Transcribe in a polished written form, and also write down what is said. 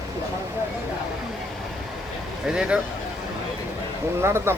এই যে এটা ওড়নাটার দাম।